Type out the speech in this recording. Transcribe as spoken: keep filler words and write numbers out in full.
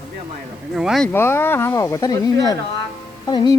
เมียใหม่หรอ ไว้บ่หาบอกว่าท่านได้มีเมีย ท่านได้มี